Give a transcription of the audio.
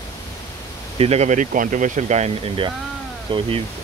He's like a very controversial guy in India. So he's